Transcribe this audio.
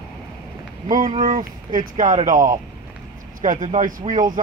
Moonroof, it's got it all. It's got the nice wheels